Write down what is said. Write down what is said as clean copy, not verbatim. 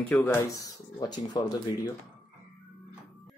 Thank you guys watching for the video.